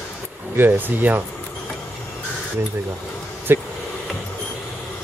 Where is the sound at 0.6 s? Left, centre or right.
Right.